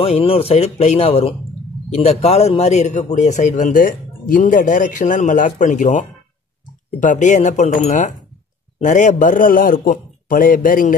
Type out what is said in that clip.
இன்னொரு சைடு பிளெயினாக வரும். இந்த காலர் மாதிரி இருக்கக்கூடிய சைடு வந்து இந்த டைரெக்ஷனில் நம்ம லாக் பண்ணிக்கிறோம். இப்போ அப்படியே என்ன பண்ணுறோம்னா, நிறைய பர்ரெல்லாம் இருக்கும் பழைய பேரிங்கில்.